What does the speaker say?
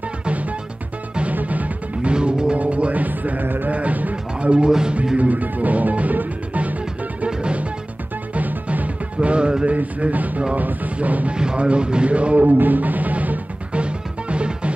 You always said that I was beautiful, but this is not some kind of joke.